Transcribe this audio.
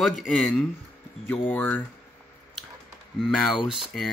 Plug in your mouse and